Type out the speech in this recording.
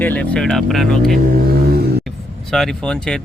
Left side apron okay. Sorry, phone.